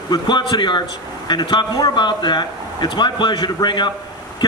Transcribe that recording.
With Quad City Arts, and to talk more about that, it's my pleasure to bring up